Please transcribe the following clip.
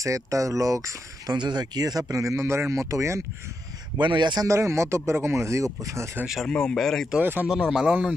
Vlogs. Entonces aquí es aprendiendo a andar en moto bien. Bueno, ya sé andar en moto, pero como les digo, pues hacer echarme bomberas y todo eso, ando normalón, no.